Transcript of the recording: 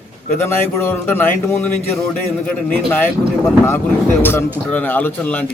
పెద్ద నాయకుడు ఎవరు ఉంటే నా ఇంటి ముందు నుంచే రోడ్డే, ఎందుకంటే నేను నాయకుడిని, మరి నా గురించి కూడా అనుకుంటాడనే ఆలోచన లాంటి.